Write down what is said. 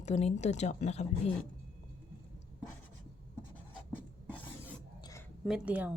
ตัวเน้นตัวเจาะนะคะพี่ๆ เม็ดเดียว